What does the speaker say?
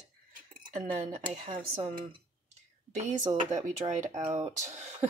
And then I have some basil that we dried out.